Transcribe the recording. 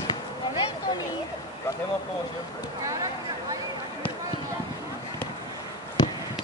Lo hacemos como siempre.